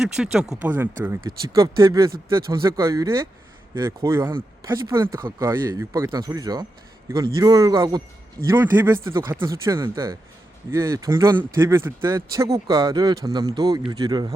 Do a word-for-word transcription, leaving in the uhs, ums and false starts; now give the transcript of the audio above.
십칠 점 구 퍼센트, 그러니까 집값 대비했을 때 전세가율이 예, 거의 한 팔십 퍼센트 가까이 육박했다는 소리죠. 이건 일월하고 일월 대비했을 때도 같은 수치였는데 이게 종전 대비했을 때 최고가를 전남도 유지를.